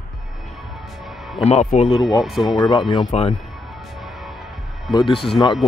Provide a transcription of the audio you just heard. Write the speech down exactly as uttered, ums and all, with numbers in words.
I'm out for a little walk, so don't worry about me. I'm fine. But this is not going.